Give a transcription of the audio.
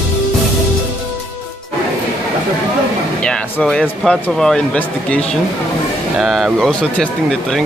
Yeah, so as part of our investigation, we're also testing the drink.